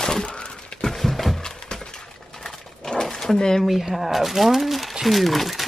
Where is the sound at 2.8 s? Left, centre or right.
Centre.